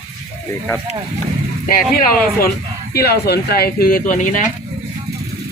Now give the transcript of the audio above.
นี่ครับ แต่ที่เราสนใจคือตัวนี้นะ